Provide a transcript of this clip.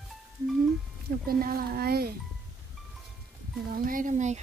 หนูเป็นอะไร หนูร้องไห้ทำไม